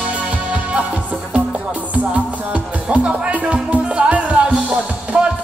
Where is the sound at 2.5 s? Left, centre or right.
Right.